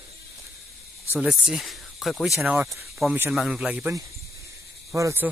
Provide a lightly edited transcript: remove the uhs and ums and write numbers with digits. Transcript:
So let's see, खै कोही छैन पर्मिसन माग्नुको लागि पनि। Also.